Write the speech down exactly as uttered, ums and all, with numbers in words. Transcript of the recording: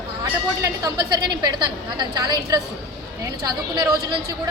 ఆట పోటీలు అంటే కంపల్సరీగా నేను పెడతాను. నాకు అది చాలా ఇంట్రెస్ట్. నేను చదువుకునే రోజుల నుంచి కూడా.